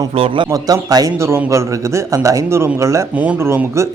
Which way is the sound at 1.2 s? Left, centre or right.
Right.